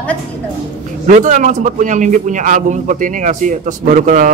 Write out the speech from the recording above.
Banget gitu. Dulu tuh emang sempat punya mimpi punya album seperti ini nggak sih? Terus baru ke